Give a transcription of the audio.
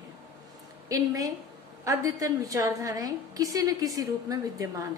इनमें अद्यतन विचारधाराएं किसी न किसी रूप में विद्यमान।